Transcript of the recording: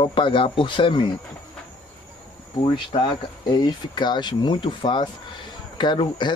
Propagar por semente. Por estaca é eficaz, muito fácil. Quero